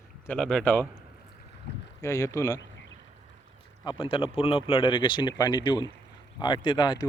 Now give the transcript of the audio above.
त्याला भेटावं या हेतूनं आपण त्याला पूर्ण फ्लड इरिगेशनने पाणी देऊन 8 ते 10 दिवस.